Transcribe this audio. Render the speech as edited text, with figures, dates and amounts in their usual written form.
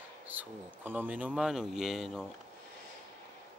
そう、この目の前の家の。